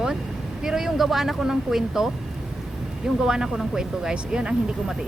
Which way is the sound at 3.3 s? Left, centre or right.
Centre.